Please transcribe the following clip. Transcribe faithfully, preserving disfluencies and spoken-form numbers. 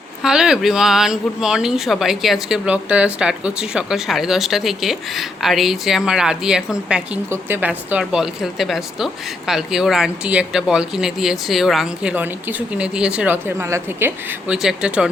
Hello everyone, good morning সবাইকে। আজকে ব্লগটা স্টার্ট করছি সকাল সাড়ে দশটা থেকে। আর এই যে আমার আদি এখন প্যাকিং করতে ব্যস্ত আর বল খেলতে ব্যস্ত। কালকে ওর আন্টি একটা বল কিনে দিয়েছে, ওর আঙ্কেল অনেক কিছু কিনে দিয়েছে রথের মেলা থেকে। ওই যে একটা।